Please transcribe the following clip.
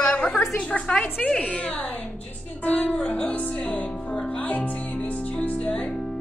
Rehearsing for high tea. Just in time rehearsing for high tea this Tuesday.